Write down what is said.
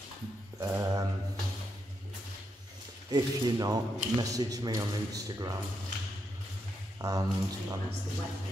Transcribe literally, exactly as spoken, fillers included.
Um, if you're not, message me on Instagram and I'm